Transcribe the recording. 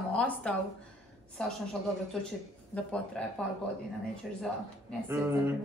Ostao. Saša, ali dobro, to će da potraje par godina, nećeš za mjesec.